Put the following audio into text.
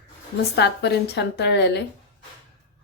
मस्त आतपर्यंत छान तळलेले.